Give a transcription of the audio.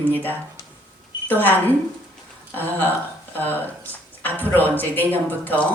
입니다. 또한 앞으로 이제 내년부터.